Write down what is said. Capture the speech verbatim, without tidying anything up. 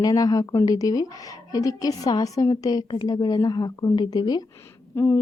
ಎಣ್ಣೆನ ಹಾಕ್ಕೊಂಡಿದ್ದೀವಿ. ಇದಕ್ಕೆ ಸಾಸಿವೆ ಮತ್ತು ಕಡಲೆಬೇಳೆನ ಹಾಕ್ಕೊಂಡಿದ್ದೀವಿ.